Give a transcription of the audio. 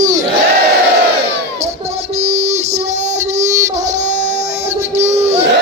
Chhatrapati Shivaji Maharaj की.